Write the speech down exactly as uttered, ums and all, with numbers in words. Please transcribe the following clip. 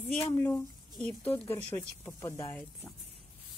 Землю и в тот горшочек попадается.